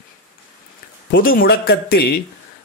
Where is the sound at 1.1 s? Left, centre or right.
Left.